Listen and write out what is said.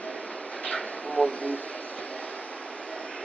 মসজিদ।